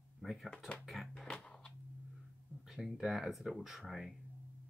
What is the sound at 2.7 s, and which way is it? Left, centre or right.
Speech, centre.